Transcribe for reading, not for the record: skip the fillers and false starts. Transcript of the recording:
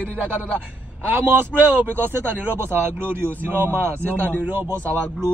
I must pray o, because Satan dey rob us our glory o. See, no man, Satan dey rob us our glory.